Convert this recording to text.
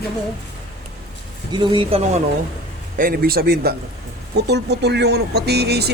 Tingnan mo, oh. Ginuhitan ng ano. Eh, ibig sabihin, putol-putol yung ano, pati AC.